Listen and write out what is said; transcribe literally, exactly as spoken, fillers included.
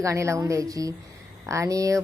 गाणी लावून द्यायची आणि.